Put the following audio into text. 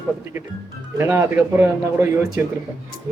10 ticket. இல்லைன்னா அதுக்கப்புறம் என்ன கூட யோசிச்சு எடுத்துருப்பேன்.